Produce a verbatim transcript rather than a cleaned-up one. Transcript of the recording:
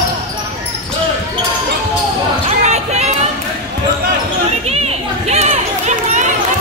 All right, Cam. Do it again. Yes. All right.